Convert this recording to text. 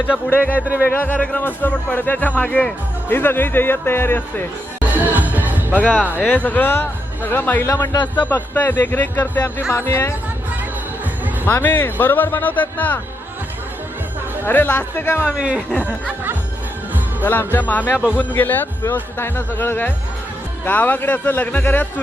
त्याच्या पुढे काहीतरी वेगळा कार्यक्रम असतो, पण पडद्याच्या मागे ही सगळी जय्यत तयारी असते. बघा, हे सगळं सगळं महिला मंडळ असतं, बघताय, देखरेख करते. आमची मामी आहे. मामी बरोबर बनवतायत ना? अरे लाजते काय मामी? चला, आमच्या माम्या बघून गेल्यात, व्यवस्थित आहे ना सगळं काय. गावाकडे असं लग्न कार्यात.